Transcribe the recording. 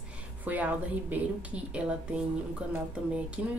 Foi a Alda Ribeiro, que ela tem um canal também aqui no